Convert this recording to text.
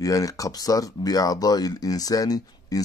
Yani kapsar bi a'da'il insani.